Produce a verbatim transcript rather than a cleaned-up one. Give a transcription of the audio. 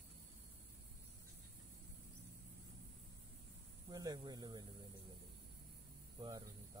Wele wele wele wele wele. Baru hitam.